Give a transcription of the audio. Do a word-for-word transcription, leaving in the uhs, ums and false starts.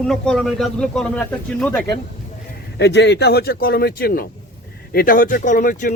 কলমের গাছগুলো, কলমের একটা চিহ্ন দেখেন, এই যে এটা হচ্ছে কলমের চিহ্ন, এটা হচ্ছে কলমের চিহ্ন।